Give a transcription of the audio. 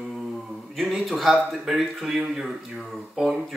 You need to have very clear your point,